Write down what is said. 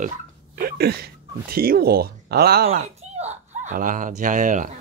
你踢我，好啦好啦，踢我！好啦，加油啦。